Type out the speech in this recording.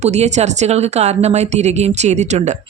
പുതിയ ചർച്ചകൾക്ക് കാരണമായി തീരുകയും ചെയ്തിട്ടുണ്ട്.